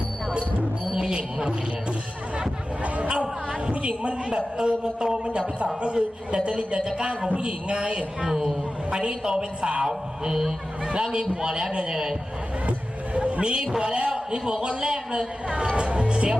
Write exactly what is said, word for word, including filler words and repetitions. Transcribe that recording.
มึงเหย่งทำไมเนี่ย เอ้าผู้หญิงมันแบบเออมันโตมันอยากเป็นสาวก็คืออยากจะริดอยากจะก้านของผู้หญิงไง อืม อันนี้โตเป็นสาว อืมแล้วมีผัวแล้วเดินยังไง มีผัวแล้ว มีผัวคนแรกเลย เสีย